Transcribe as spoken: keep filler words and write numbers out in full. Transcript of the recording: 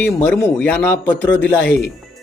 मुर्मू यांना पत्र दिलं आहे.